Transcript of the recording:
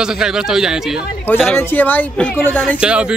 Subscribers तो हो ही जाने चाहिए, हो जाने चाहिए भाई, बिल्कुल हो जाने चाहिए।